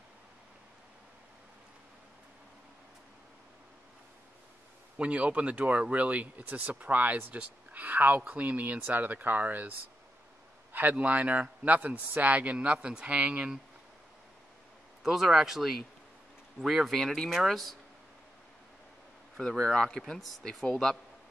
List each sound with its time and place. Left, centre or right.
4.9 s speech: centre
15.0 s speech: centre
19.4 s speech: centre